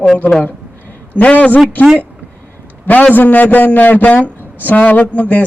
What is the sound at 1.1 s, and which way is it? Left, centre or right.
Speech, left.